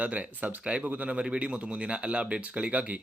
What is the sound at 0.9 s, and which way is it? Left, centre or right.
Speech, right.